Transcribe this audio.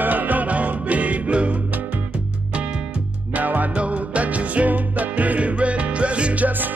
Don't be blue. Now I know that you want that pretty red dress just.